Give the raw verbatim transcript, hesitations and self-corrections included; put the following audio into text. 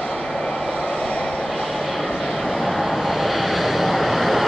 (no speech)